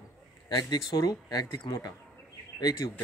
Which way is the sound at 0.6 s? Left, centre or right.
Left.